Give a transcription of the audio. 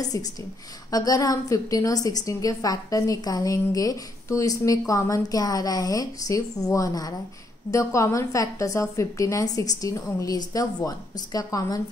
16। अगर हम 15 और 16 के फैक्टर निकालेंगे तो इसमें कॉमन क्या आ रहा है, सिर्फ 1 आ रहा है। The common factors of 15 and 16 only is the 1। उसका कॉमन।